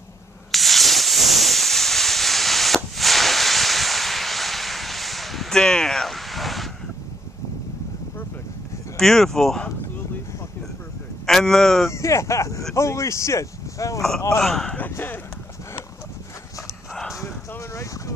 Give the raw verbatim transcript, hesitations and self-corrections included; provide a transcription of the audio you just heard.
Damn. Perfect. Beautiful. Absolutely fucking perfect. And the... Yeah, holy shit. That was awesome. And it's coming right to